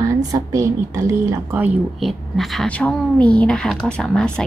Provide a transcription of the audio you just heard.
นซ์สเปน อิตาลี แล้วก็ US นะคะ ช่องนี้นะคะก็สามารถใส่